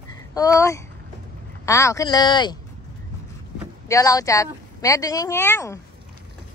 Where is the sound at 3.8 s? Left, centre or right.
Centre.